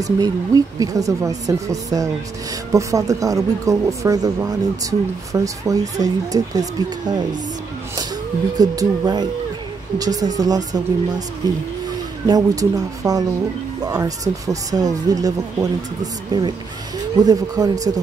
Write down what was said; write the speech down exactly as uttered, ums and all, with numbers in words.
Made weak because of our sinful selves. But Father God, we go further on into verse four. He said, you did this because we could do right, just as the law said we must be. Now we do not follow our sinful selves. We live according to the Spirit. We live according to the